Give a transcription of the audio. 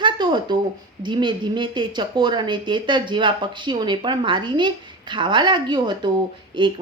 ખાતો હતો. ધીમે ધીમે તે ચકોર અને તેતર જેવા પક્ષીઓને પણ મારીને ખાવા લાગ્યો હતો. એક.